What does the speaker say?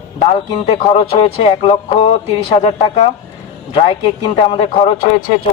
ডাল কিনতে খরচ হয়েছে 1,30,000 টাকা। ড্রাই কেক কিনতে আমাদের খরচ হয়েছে।